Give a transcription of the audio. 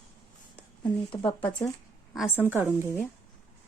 आपण इथं बाप्पाचं आसन काढून घेऊया.